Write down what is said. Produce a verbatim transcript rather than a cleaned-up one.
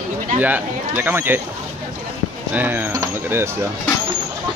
Dạ, dạ cảm ơn chị. Yeah, look at this, yo.